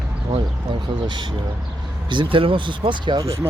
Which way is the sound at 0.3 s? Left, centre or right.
Right.